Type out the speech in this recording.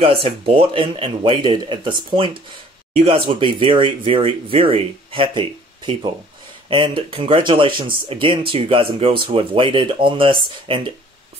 Guys have bought in and waited at this point, you guys would be very, very, very happy people. And congratulations again to you guys and girls who have waited on this and